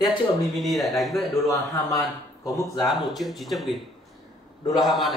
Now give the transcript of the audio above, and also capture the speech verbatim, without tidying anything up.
Test chiếc âm ly mini này đánh với đôi loa Harman có mức giá một triệu chín trăm nghìn. Đôi loa Harman này.